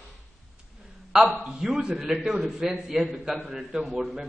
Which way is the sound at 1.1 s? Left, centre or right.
Centre.